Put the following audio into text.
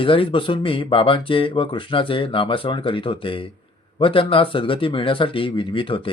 शेजारीच बसून मी बाबांचे व कृष्णाचे नामस्मरण करीत होते व त्यांना सद्गती मिळण्यासाठी विनवीत होते.